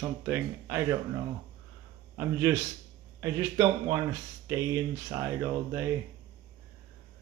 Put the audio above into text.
Something. I don't know. I just don't want to stay inside all day.